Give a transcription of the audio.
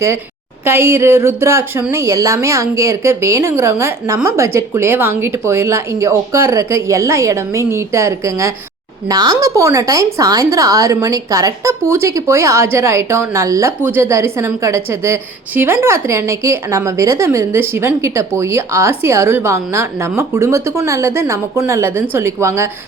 கயிறு, ருத்ராட்சம்னு எல்லாமே அங்கே இருக்குது. வேணுங்கிறவங்க நம்ம பட்ஜெட்குள்ளேயே வாங்கிட்டு போயிடலாம். இங்கே உட்கார்றதுக்கு எல்லா இடமுமே நீட்டாக இருக்குங்க. நாங்கள் போன டைம் சாயந்தரம் 6 மணி கரெக்டாக பூஜைக்கு போய் ஆஜராயிட்டோம். நல்ல பூஜை தரிசனம் கிடச்சது. சிவன் ராத்திரி அன்னைக்கு நம்ம விரதம் இருந்து சிவன் கிட்ட போய் ஆசி அருள் வாங்கினா நம்ம குடும்பத்துக்கும் நல்லது, நமக்கும் நல்லதுன்னு சொல்லிக்குவாங்க.